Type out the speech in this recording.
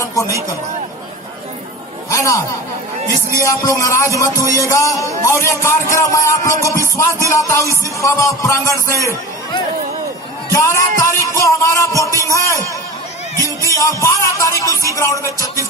को नहीं करवा है ना, इसलिए आप लोग नाराज मत होइएगा। और ये कार्यक्रम मैं आप लोग को विश्वास दिलाता हूँ इस बाबा प्रांगण से, 11 तारीख को हमारा वोटिंग है गिनती, और 12 तारीख को इसी ग्राउंड में छत्तीसगढ़।